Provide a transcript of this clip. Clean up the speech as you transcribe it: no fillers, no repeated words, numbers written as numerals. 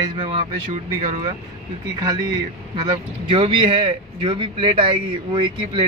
मैं वहाँ पे शूट नहीं करूँगा क्योंकि खाली मतलब जो भी है, जो भी प्लेट आएगी वो एक ही प्लेट।